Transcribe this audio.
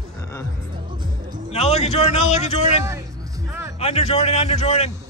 Now looking, Jordan. Now looking, Jordan. Under Jordan, under Jordan.